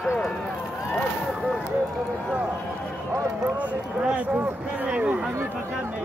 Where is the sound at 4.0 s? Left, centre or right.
Right.